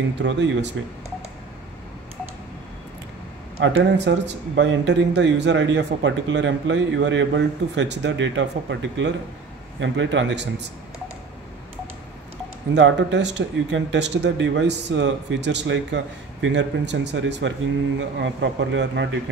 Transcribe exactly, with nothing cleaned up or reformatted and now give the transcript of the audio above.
Through the U S B. Attendance search, by entering the user I D of a particular employee, you are able to fetch the data of a particular employee transactions. In the auto test, you can test the device uh, features like uh, fingerprint sensor is working uh, properly or not. You can